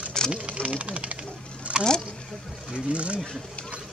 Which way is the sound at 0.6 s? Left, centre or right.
Right.